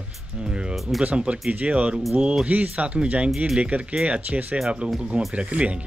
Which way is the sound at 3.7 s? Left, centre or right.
Right.